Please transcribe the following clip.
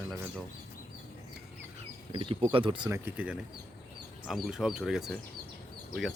লাগাই দাও। এটা কি পোকা ধরছে না কি কে জানে, আমগুলো সব ঝরে গেছে ওই গাছ।